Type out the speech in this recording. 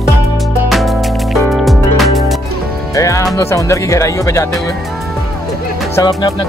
यहाँ हम लोग समुद्र की गहराइयों पे जाते हुए सब अपने अपने।